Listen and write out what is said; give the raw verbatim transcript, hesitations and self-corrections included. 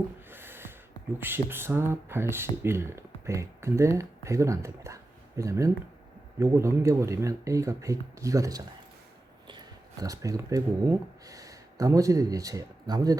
육십사, 팔십일, 백. 근데 백은 안 됩니다. 왜냐면 요거 넘겨버리면 A가 백이가 되잖아요. 따라서 백은 빼고 나머지들 이제 제, 나머지.